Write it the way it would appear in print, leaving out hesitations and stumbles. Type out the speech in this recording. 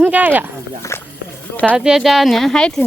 Nkaj yom. Xav tias cas niam haib.